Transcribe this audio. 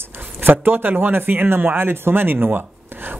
فال total هون في عندنا معالج ثماني النواة.